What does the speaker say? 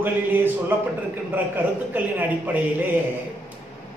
சொல்லப்பட்டிருக்கின்ற கருத்துக்களின் அடிப்படையிலே.